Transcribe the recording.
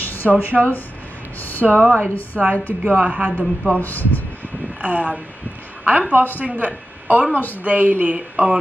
Socials, so I decided to go ahead and post. I'm posting almost daily on